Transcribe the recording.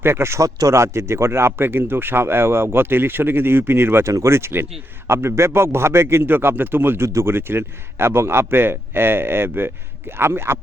আপনি একটা স্বচ্ছ রাজনীতি করেন। আপনি কিন্তু গত ইলেকশনে কিন্তু ইউপি নির্বাচন করেছিলেন, আপনি ব্যাপকভাবে কিন্তু আপনি তুমুল যুদ্ধ করেছিলেন এবং আপনি আমি।